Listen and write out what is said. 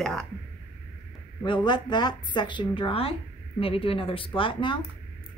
That. We'll let that section dry. Maybe do another splat now.